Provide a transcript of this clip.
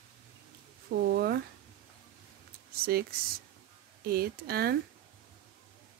4, 6, 8, and